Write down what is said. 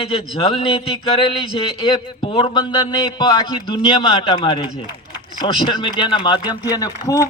જે જલનીતિ કરેલી છે એ પોરબંદર નહીં પણ આખી દુનિયામાં આટા મારે છે સોશિયલ મીડિયાના માધ્યમથી અને ખૂબ.